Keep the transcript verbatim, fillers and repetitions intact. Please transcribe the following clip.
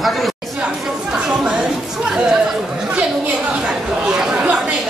它这个双门，呃，建筑面积一百平米，院内。